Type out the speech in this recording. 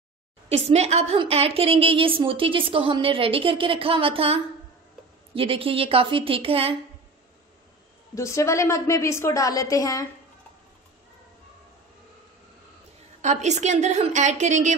इसमें अब हम ऐड करेंगे ये स्मूथी जिसको हमने रेडी करके रखा हुआ था। ये देखिए, ये काफ़ी थिक है। दूसरे वाले मग में भी इसको डाल लेते हैं। अब इसके अंदर हम ऐड करेंगे।